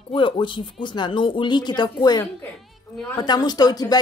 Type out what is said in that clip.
Такое очень вкусно, но у Лики такое, потому что у тебя